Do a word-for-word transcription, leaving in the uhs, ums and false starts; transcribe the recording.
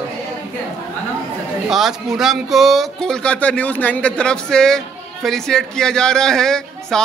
आज पूनम को Kolkata news nine की तरफ से फेलिसिटेट किया जा रहा है।